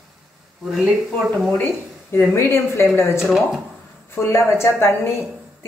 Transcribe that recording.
ஒரு லிட் போட்டு மூடி இதை மீடியம் ஃப்ளேமில் வச்சுருவோம். ஃபுல்லாக வச்சா தண்ணி.